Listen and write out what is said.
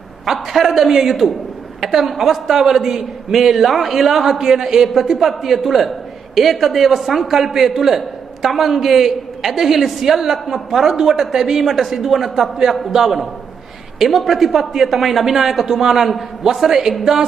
අත්හැර දැමිය යුතු ඇතැම් අවස්ථාවලදී මේ ලා ඉලාහ කියන ඒ ප්‍රතිපත්තිය තුල, ඒකදේව සංකල්පය තුල තමන්ගේ ඇදහිලි සියල්ලක්ම පරදුවට තැබීමට සිදුවන තත්වයක් උදාවනවා. එම ප්‍රතිපත්තිය තමයි නබිනායකතුමාණන් වසර